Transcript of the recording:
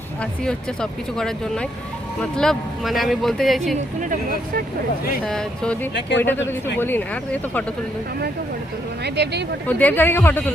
আসি হচ্ছে সব কিছু করার জন্যই। মতলব মানে আমি বলতে চাইছি, হ্যাঁ, যদি ওইটাতে তো কিছু বলি না, আর এ তো ফটো তুললো। ও দেবযানীকে ফটো তুললো।